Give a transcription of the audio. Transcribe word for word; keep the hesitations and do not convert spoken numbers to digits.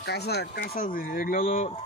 কাঁচা কাঁচা জিনিস এগুলো হলো।